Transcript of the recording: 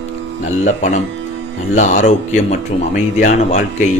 நல்ல பணம், நல்ல ஆரோக்கியம் மற்றும் அமைதியான வாழ்க்கை.